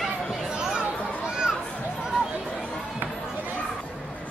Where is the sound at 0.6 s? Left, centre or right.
Centre.